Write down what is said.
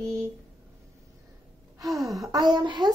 I am